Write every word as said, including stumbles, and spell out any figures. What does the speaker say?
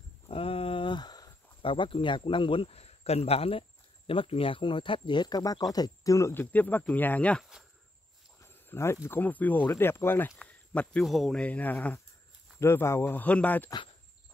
À, và bác chủ nhà cũng đang muốn cần bán đấy, nên bác chủ nhà không nói thắt gì hết, các bác có thể thương lượng trực tiếp với bác chủ nhà nhá. Đấy, có một view hồ rất đẹp các bác này. Mặt view hồ này là rơi vào hơn ba.